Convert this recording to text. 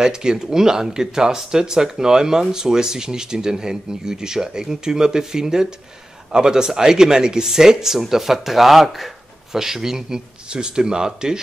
Weitgehend unangetastet, sagt Neumann, so es sich nicht in den Händen jüdischer Eigentümer befindet, aber das allgemeine Gesetz und der Vertrag verschwinden systematisch.